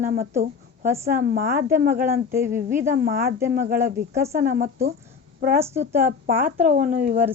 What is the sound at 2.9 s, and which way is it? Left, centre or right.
Speech, right.